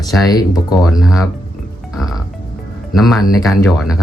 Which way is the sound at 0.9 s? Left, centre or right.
Centre.